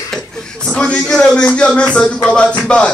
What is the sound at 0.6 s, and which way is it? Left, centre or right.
A man's voice, centre.